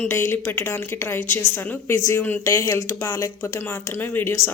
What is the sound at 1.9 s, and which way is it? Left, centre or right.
A woman's voice, left.